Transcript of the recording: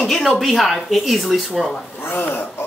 Get no beehive and easily swirl like that. Bruh.